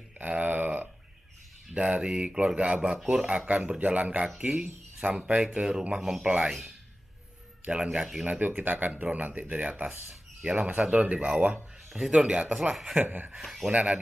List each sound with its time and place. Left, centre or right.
0.2 s a sound: right
1.7 s speech: right
7.6 s speech: right
8.2 s speech: right
11.9 s speech: centre
12.7 s speech: centre
13.0 s speech: right
13.4 s speech: centre
13.7 s speech: right